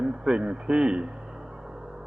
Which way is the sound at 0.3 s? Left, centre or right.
Centre.